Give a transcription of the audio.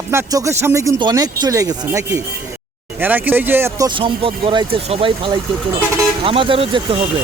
আপনার চোখের সামনে কিন্তু অনেক চলে গেছে নাকি? এরা কি এই যে এত সম্পদ গড়াইছে, সবাই ফালাইতে চলো, আমাদেরও যেতে হবে।